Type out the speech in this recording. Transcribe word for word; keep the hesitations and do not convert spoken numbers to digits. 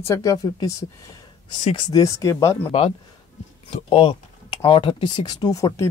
सकते हैं आप fifty six days के बाद बाद और और thirty six to forty.